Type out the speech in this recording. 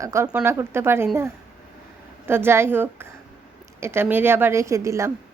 কল্পনা করতে পারি না। তো যাই হোক, এটা মেরে আবার রেখে দিলাম।